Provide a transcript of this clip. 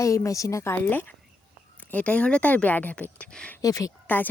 এই মেশিনে কাটলে। এটাই হলো তার ব্যাড এফেক্ট।